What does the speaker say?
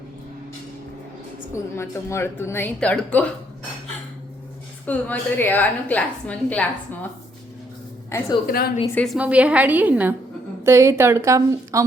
સ્કૂલમાં તો મળતું નહીં તડકો. સ્કૂલમાં તો રહેવાનું ક્લાસમાં ને ક્લાસમાં. આ છોકરાઓને રિસેસમાં બેહાડીએ ને તો એ તડકામાં.